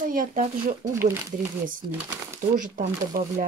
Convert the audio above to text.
Я также уголь древесный тоже там добавляю.